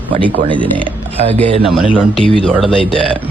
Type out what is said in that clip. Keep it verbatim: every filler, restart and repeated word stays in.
ಮಡಿಕೊಂಡಿದ್ದೀನಿ. ಹಾಗೆ ನಮ್ಮ ಮನೇಲಿ ಒಂದು ಟಿ ವಿ ದೊಡ್ಡದೈತೆ.